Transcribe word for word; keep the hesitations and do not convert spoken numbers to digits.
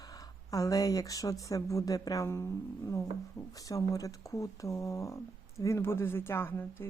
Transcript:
Але якщо це буде прям, ну, в всьому рядку, то він буде затягнутий.